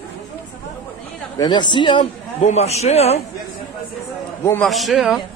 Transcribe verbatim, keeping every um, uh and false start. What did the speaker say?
Ben merci, hein. Bon marché, hein. Bon marché, hein.